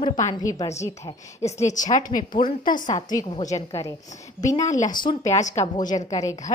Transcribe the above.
धूम्रपान भी वर्जित है, इसलिए छठ में पूर्णतः सात्विक भोजन करें, बिना लहसुन प्याज का भोजन करें। घर।